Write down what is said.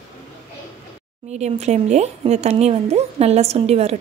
Medium ஃப்ளேம்லேயே இந்த தண்ணி வந்து நல்லா சுண்டி வரட்டும்.